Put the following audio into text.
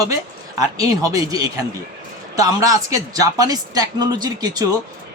হবে আর ইন হবে এই যে এখান দিয়ে। তো আমরা আজকে জাপানিজ টেকনোলজির কিছু